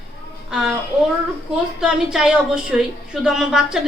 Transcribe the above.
ওর খোঁজ তো আমি চাই অবশ্যই, শুধু আমার বাচ্চা।